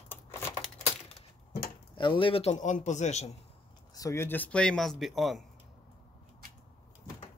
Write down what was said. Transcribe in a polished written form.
And leave it on on position. So your display must be on.